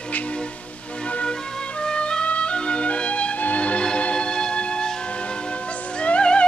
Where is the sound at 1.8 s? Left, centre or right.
Left.